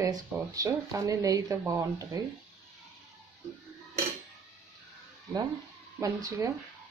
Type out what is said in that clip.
వేసుకోవచ్చు, కానీ నెయ్యితో బాగుంటుంది. ఇలా మంచిగా.